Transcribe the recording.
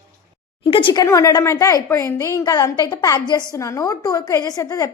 ఇంకా చికెన్ వండడం అయితే అయిపోయింది. ఇంకా అదంతా అయితే ప్యాక్ చేస్తున్నాను. 2 kgs అయితే.